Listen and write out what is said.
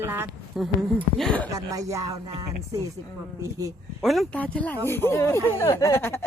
รัก ที่อยู่กันมายาวนาน 40 กว่าปี โอ้ยน้ำตาจะไหล ก็ขอให้